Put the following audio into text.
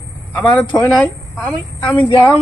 আমার থই নাই, আমি।